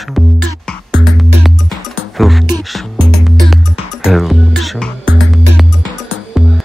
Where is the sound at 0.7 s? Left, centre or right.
Centre.